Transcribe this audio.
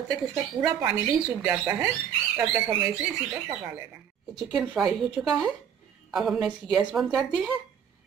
जब तक इसका पूरा पानी नहीं सूख जाता है तब तक हमें इसे इसी पर पका लेना है। तो चिकन फ्राई हो चुका है। अब हमने इसकी गैस बंद कर दी है।